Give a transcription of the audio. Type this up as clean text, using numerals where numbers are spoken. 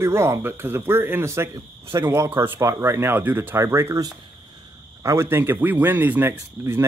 Be wrong, but because if we're in the second wild card spot right now due to tiebreakers, I would think if we win these next